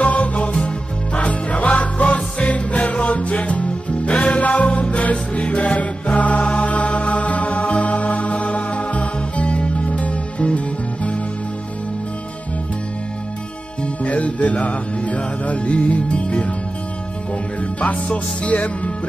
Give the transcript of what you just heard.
Todos, más trabajo sin derroche, el aún es libertad. El de la mirada limpia, con el paso siempre.